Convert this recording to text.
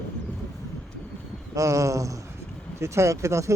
아, 제 차 옆에다 세워.